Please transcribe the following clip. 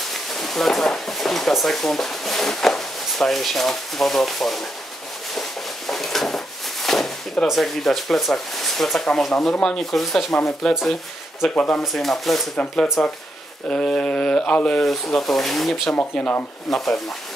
I plecak w kilka sekund staje się wodoodporny. I teraz jak widać plecak, z plecaka można normalnie korzystać. Mamy plecy, zakładamy sobie na plecy ten plecak, ale za to nie przemoknie nam na pewno.